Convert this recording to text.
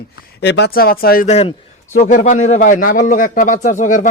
এই বাচ্চা বাচ্চা এই দেখেন চোখের পানি রে ভাই, নাবালক একটা বাচ্চার চোখের।